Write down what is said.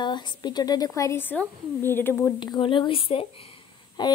স্পীডতে দেখুৱাই দিছোঁ, ভিডিঅ'টো বহুত দীঘল হৈ গৈছে। আৰু।